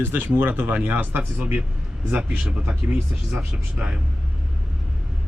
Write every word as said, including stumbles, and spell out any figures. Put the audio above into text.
Jesteśmy uratowani, a stację sobie zapiszę, bo takie miejsca się zawsze przydają.